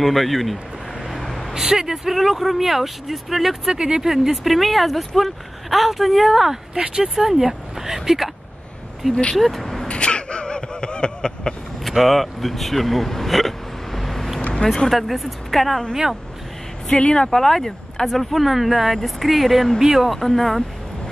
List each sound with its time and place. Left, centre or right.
0.0 s speech: centre
1.0 s vehicle: centre
1.5 s speech: centre
3.7 s speech: centre
4.1 s speech: centre
9.1 s speech: left
9.4 s speech: centre
9.8 s a sound: left
12.0 s speech: centre
17.0 s speech: centre
19.8 s speech: centre
20.1 s speech: centre